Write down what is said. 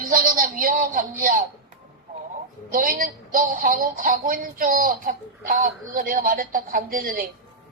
유사가 나 위험한 감지야. 너희는 너 가고 있는 쪽 다 그거 내가 말했던 감지들이.